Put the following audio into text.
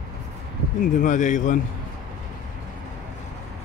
عندهم هذه أيضا.